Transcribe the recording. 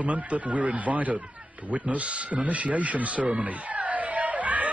That we're invited to witness an initiation ceremony.